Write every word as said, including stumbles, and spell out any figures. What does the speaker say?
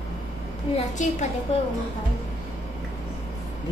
Las chispas de fuego en mi cabello.